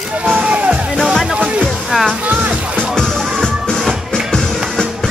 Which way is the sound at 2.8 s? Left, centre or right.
Centre.